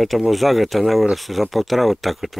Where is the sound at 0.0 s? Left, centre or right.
Centre.